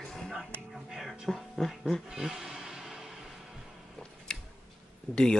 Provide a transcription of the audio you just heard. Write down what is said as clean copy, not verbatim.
Do you